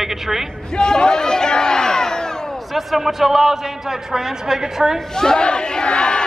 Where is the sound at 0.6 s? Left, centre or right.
Centre.